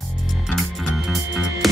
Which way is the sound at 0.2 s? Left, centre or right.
Centre.